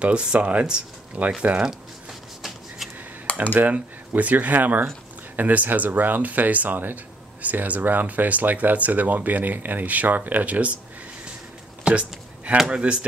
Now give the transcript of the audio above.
Both sides, like that. And then with your hammer, and this has a round face on it. See, it has a round face like that so there won't be any sharp edges. Just hammer this